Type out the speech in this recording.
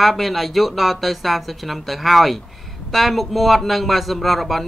មានអាយុដល់ទៅ30ឆ្នាំទៅហើយ តែមុខមាត់និងបាទសម្រស់របស់។